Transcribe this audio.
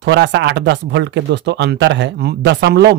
थोड़ा सा 8-10 वोल्ट के दोस्तों अंतर है दशमलव।